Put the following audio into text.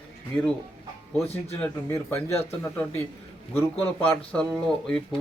మీరు పోషించినట్టు, మీరు పనిచేస్తున్నటువంటి గురుకుల పాఠశాలలో ఈ.